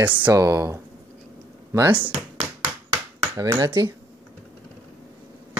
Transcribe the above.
Eso. ¿Más? A ver, Nati.